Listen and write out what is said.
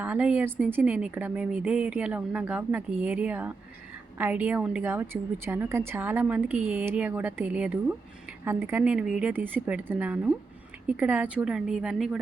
చాలా ఇయర్స్ నుంచి నేను ఇక్కడ, మేము ఇదే ఏరియాలో ఉన్నాం కాబట్టి నాకు ఈ ఏరియా ఐడియా ఉంది కాబట్టి చూపించాను. కానీ చాలామందికి ఈ ఏరియా కూడా తెలియదు, అందుకని నేను వీడియో తీసి పెడుతున్నాను. ఇక్కడ చూడండి, ఇవన్నీ కూడా.